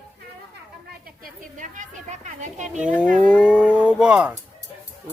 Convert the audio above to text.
กำไรจาก 70 เหลือ 50 แล้วค่ะ เหลือแค่นี้ โอ้ บ่